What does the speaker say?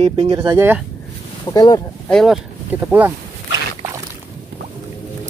Pinggir saja ya. Oke lur, ayo lur, kita pulang.